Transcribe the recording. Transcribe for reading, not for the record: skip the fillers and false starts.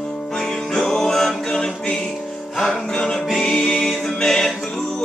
Well, you know I'm gonna be the man who.